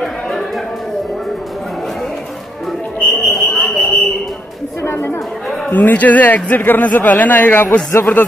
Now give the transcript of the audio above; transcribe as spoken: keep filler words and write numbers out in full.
नीचे से एग्जिट करने से पहले ना एक आपको जबरदस्त।